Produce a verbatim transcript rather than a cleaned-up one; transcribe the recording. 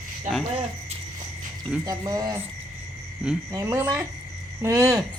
จับมือ จับมือ อืม ไหนมือมา มือ